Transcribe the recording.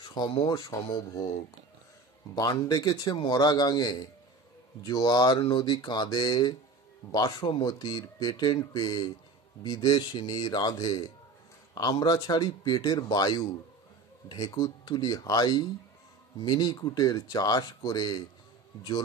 সম সমভোগ। বান ডেকেছে মরা গাঙে, জোয়ার নদী কাঁদে, বাসমতির পেটেন্ট পেয়ে বিদেশিনী রাঁধে। আমরা ছাড়ি পেটের বায়ু, ঢেকুর তুলি হাই, মিনিকুটের চাষ করে।